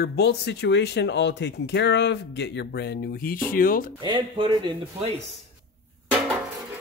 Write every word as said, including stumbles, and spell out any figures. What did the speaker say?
Your bolt situation all taken care of. Get your brand new heat shield and put it into place.